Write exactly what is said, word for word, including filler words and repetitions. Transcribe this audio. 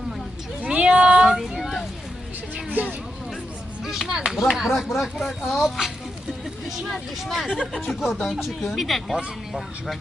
Mia. Düşmez. Bırak bırak bırak bırak. Hop. Düşmez düşmez. Çık oradan, çıkın. Bir dakika. Bak bak.